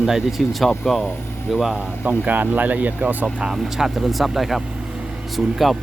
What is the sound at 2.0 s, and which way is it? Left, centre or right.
Speech, right.